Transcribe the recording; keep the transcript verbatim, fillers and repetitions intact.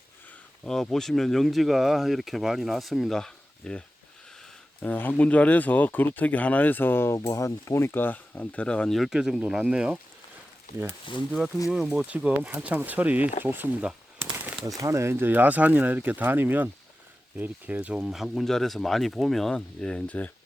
어, 보시면 영지가 이렇게 많이 났습니다. 예. 어, 한 군자리에서 그루터기 하나에서 뭐 한 보니까 한 대략 한 열 개 정도 났네요. 예, 영지 같은 경우에 뭐 지금 한창 철이 좋습니다. 산에 이제 야산이나 이렇게 다니면 이렇게 좀 한 군자리에서 많이 보면 예, 이제.